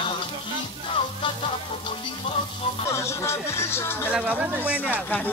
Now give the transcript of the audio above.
Tala kwa bubu mwene ako.